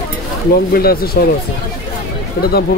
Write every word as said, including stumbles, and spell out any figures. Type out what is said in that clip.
Long belt আছে, সব আছে। এটার দাম পড়বে।